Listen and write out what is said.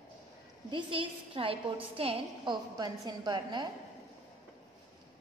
This is tripod stand of Bunsen burner.